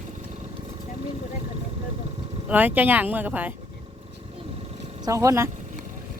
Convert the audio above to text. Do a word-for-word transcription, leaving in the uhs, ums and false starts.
ยังมิ่งบ่ได้ขนมเลยบ่ ร้อยเจ้าย่างเมื่อกับไผ สองคนนะ